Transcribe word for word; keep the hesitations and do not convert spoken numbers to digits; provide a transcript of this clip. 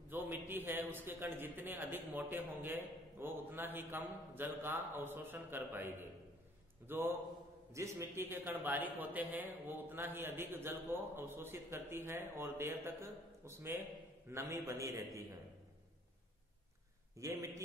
जो मिट्टी है उसके कण जितने अधिक मोटे होंगे वो उतना ही कम जल का अवशोषण कर पाएगी। जो जिस मिट्टी के कण बारीक होते हैं वो उतना ही अधिक जल को अवशोषित करती है और देर तक उसमें नमी बनी रहती है। ये मिट्टी।